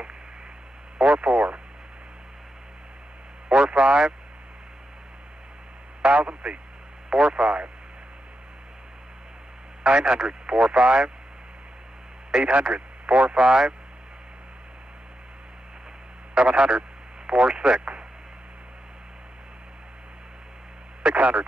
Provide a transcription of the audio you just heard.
4 4. 4 5. 1,000 feet. 4 5. 900. 4 5. 800. 4 5. 700. 4 6. 600.